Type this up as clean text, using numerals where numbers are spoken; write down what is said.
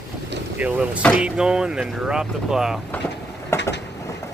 Get a little speed going, then drop the plow.